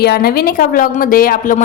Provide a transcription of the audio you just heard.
या नवीन एका ब्लॉगमध्ये आपलं.